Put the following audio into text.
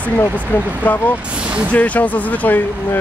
Sygnał do skrętu w prawo i dzieje się on zazwyczaj